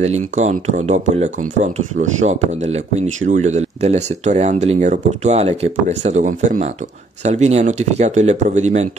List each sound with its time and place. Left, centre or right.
0.0 s speech: right